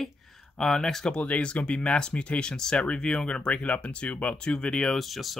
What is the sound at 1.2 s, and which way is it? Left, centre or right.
Speech, left.